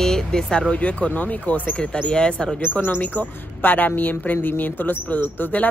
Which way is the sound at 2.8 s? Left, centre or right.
Left.